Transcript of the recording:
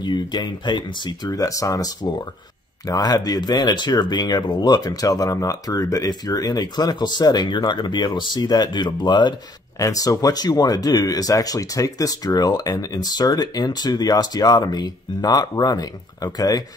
You gain patency through that sinus floor. Now, I have the advantage here of being able to look and tell that I'm not through, but if you're in a clinical setting, you're not going to be able to see that due to blood. And so what you want to do is actually take this drill and insert it into the osteotomy, not running, okay?